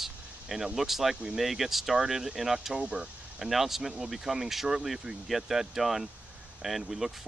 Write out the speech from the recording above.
And it looks like we may get started in October. Announcement will be coming shortly if we can get that done, and we look